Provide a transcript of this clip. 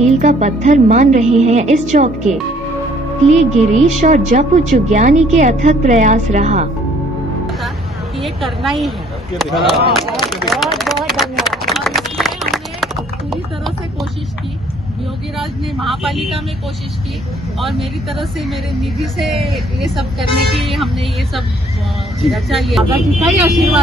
मील का पत्थर मान रहे हैं। इस चौक के लिए गिरीश और जपू चुगियानी के अथक प्रयास रहा। था कि ये करना ही है। बहुत बहुत धन्यवाद। और इसलिए हमने पूरी तरह से कोशिश की, योगीराज ने महापालिका में कोशिश की और मेरी तरफ से, मेरे निधि से ये सब करने की हमने ये सब रचा लिया। बाबा जी का ही आशीर्वाद।